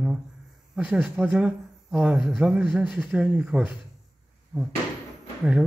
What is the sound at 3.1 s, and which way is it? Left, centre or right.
A man's voice, centre.